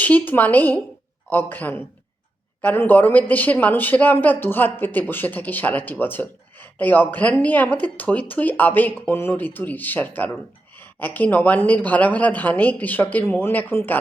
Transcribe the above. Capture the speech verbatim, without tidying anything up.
শীত মানেই অঘ্রাণ, কারণ গরমের দেশের মানুষেরা আমরা দুহাত পেতে বসে থাকি সারাটি বছর। তাই অঘ্রাণ নিয়ে আমাদের থই থই আবেগ অন্য ঋতুর ঈর্ষার কারণ। একে নবান্নের ভাড়া ভাড়া ধানে কৃষকের মন এখন।